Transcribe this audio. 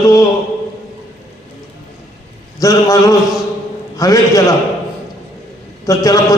तो जर माणूस हवेत गेला तर त्याला.